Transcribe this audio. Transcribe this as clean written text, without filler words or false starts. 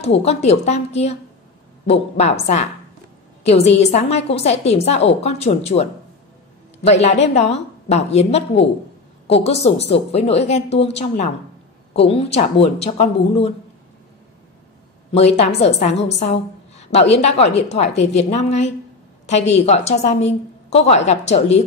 Thủ con tiểu tam kia. Bụng bảo dạ, kiểu gì sáng mai cũng sẽ tìm ra ổ con chuồn chuồn. Vậy là đêm đó Bảo Yến mất ngủ. Cô cứ sùng sục với nỗi ghen tuông trong lòng, cũng chả buồn cho con bú luôn. Mới 8 giờ sáng hôm sau, Bảo Yến đã gọi điện thoại về Việt Nam ngay. Thay vì gọi cho Gia Minh, cô gọi gặp trợ lý.